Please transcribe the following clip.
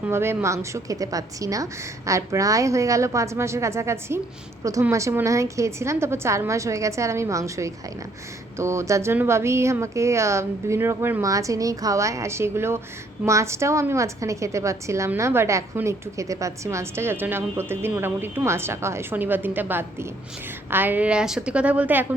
রকমভাবে মাংস খেতে পাচ্ছি না। আর প্রায় হয়ে গেল 5 মাসের কাছাকাছি। প্রথম মাসে মনে হয় খেয়েছিলাম, তারপর 4 মাস হয়ে গেছে আর আমি মাংসই খাই না। তো তার জন্য বাবি আমাকে বিভিন্ন রকমের মাছ এনেই খাওয়ায়, আর সেগুলো মাছটাও আমি মাঝখানে খেতে পাচ্ছিলাম না, বাট এখন একটু খেতে পাচ্ছি মাছটা, যার জন্য এখন প্রত্যেকদিন মোটামুটি একটু মাছ রাখা হয় শনিবার দিনটা বাদ দিয়ে। আর সত্যি কথা বলতে এখন।